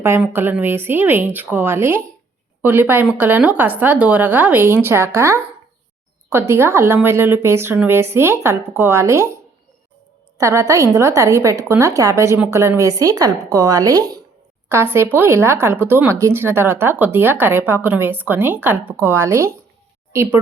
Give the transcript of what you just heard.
ఉల్లిపాయ ముక్కలను వేసి వేయించుకోవాలి. ఉల్లిపాయ ముక్కలను కాస్త దోరగా వేయించాక కొద్దిగా అల్లం వెల్లుల్లి పేస్టును వేసి కలుపుకోవాలి. తర్వాత ఇందులో తరిగి పెట్టుకున్న క్యాబేజీ ముక్కలను వేసి కలుపుకోవాలి. కాసేపు ఇలా కలుపుతూ మగ్గించిన తర్వాత కొద్దిగా కరివేపాకును వేసుకొని కలుపుకోవాలి. ఇప్పుడు.